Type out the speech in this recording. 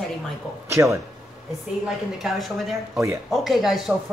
Teddy Michael? Chilling. Is he like in the couch over there? Oh, yeah. Okay, guys, so for